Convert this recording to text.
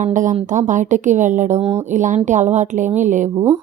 పండగంతా బయటకి వెళ్ళడం ఇలాంటి అలవాట్లు ఏమీ లేవు.